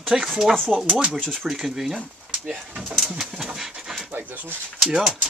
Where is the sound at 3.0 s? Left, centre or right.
Centre.